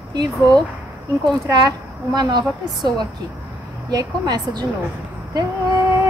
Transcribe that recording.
E vou encontrar uma nova pessoa aqui. E aí começa de novo.